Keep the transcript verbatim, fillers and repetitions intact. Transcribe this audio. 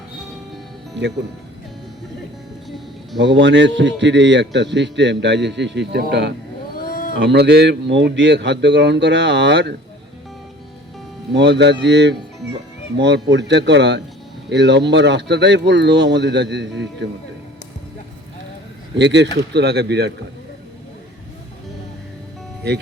দেখুন, ভগবানের সৃষ্টির এই একটা সিস্টেম, ডাইজেস্টিভ সিস্টেমটা, আমাদের মুখ দিয়ে খাদ্য গ্রহণ করা আর মলদ্বার দিয়ে মল পরিত্যাগ করা, এই লম্বা রাস্তাটাই পড়লো আমাদের ডাইজেস্টিভ সিস্টেম মধ্যে। একে সুস্থ রাখা বিরাট কাজ।